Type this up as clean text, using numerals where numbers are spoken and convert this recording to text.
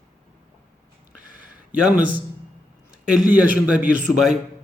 Yalnız 50 yaşında bir subay.